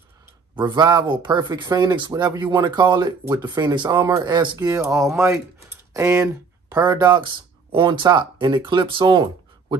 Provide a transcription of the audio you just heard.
Revival, Perfect Phoenix, whatever you want to call it, with the Phoenix Armor, S-Gear, All Might, and Paradox on top, and it clips on with